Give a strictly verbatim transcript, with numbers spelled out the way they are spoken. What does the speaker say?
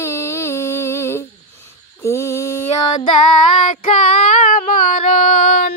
দিও দেখা মরণ।